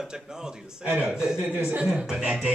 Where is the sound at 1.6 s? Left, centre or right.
Right.